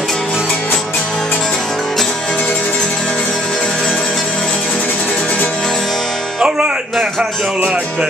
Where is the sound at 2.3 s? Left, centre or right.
Left.